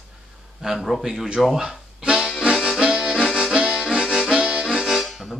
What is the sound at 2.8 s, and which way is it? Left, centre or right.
Music, centre.